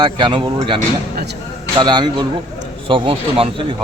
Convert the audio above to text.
কেন বলবো জানি না। আচ্ছা। তাহলে আমি বলবো সমস্ত মানুষেরই।